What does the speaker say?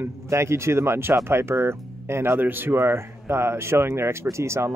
Thank you to the Muttonchop Piper and others who are showing their expertise online.